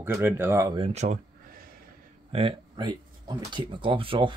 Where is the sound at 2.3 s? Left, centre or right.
Right.